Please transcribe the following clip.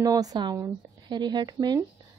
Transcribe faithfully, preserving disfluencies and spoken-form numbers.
No sound. Harry Hartman.